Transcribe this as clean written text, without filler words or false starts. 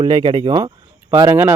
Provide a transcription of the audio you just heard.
கிடைக்கும். பாருங்கள், நான்.